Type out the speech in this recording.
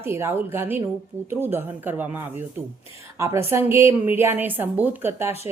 રાહુલ ગાંધીનું પૂતળું દહન કરવામાં આવ્યું હતું. આ પ્રસંગે મીડિયાને સંબોધિત કરતા.